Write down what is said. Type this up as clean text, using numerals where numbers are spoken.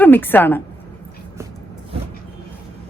Mix ആണ്.